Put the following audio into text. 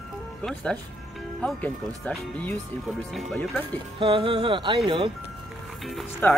Cornstarch? How can cornstarch be used in producing bioplastic? I know. Starch.